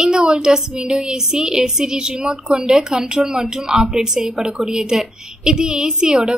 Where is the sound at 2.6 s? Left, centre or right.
Centre.